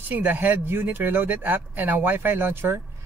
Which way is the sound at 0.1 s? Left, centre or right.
Right.